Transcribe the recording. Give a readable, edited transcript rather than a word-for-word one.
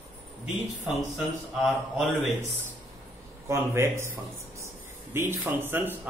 These functions are always convex functions. These functions